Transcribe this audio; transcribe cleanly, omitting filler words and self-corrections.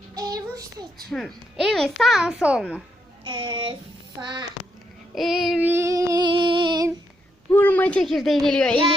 Elbuş seç. Hı. Elvin, sağ mı sol mu? Sağ. Elvin. Hurma çekirdeği geliyor.